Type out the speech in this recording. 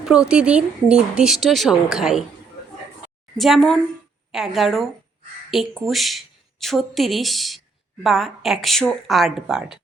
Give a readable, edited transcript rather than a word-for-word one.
প্রতিদিন নির্দিষ্ট সংখ্যায়, যেমন 11, 21, 36 বা 108 বার।